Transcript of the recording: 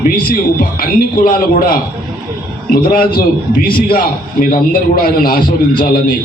BC అన్ని కులాలు కూడా ముదిరాజు బీసీగా మీరందరూ కూడా ఆయనను ఆశీర్వదించాలని.